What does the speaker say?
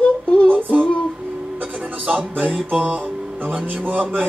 لكن أنا صعب بيبا لو غنجيبوها.